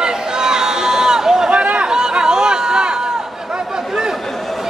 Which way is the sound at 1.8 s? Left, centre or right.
Right.